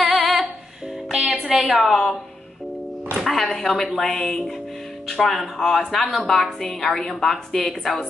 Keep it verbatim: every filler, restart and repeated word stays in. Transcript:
And today, y'all, I have a Helmut Lang try on haul. It's not an unboxing. I already unboxed it because I was